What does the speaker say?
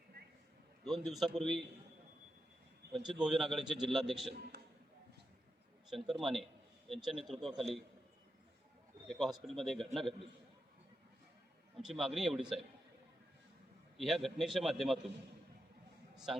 2 दिवसापूर्वी वंचित बहुजन आघाडीचे जिल्हाध्यक्ष शंकर माने यांच्या नेतृत्वाखाली एका हॉस्पिटलमध्ये घटना घडली. आमची मागणी एवढीच आहे की ह्या घटनेच्या माध्यमातून.